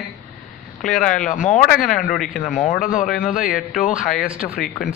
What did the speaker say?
Clear ആയല്ലോ. Mode എങ്ങനെ കണ്ടുപിടിക്കുന്നത്? മോഡെന്ന് പറയുന്നത് ഏറ്റവും ഹയസ്റ്റ് ഫ്രീക്വൻസി.